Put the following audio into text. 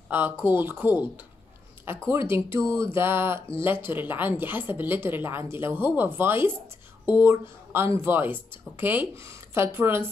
Call, called, according to the letter اللي عندي، حسب ال letter اللي عندي، لو هو voiced or unvoiced, okay? فال.